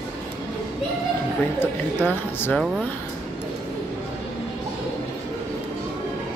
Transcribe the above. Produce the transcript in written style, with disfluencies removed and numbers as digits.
I'm going to enter Zara.